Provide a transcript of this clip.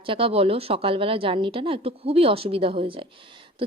চাকা বলো, সকালবেলা জার্নিটা না একটু খুবই অসুবিধা হয়ে যায়। তো।